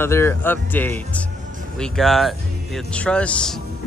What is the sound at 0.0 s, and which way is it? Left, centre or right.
Speech, centre.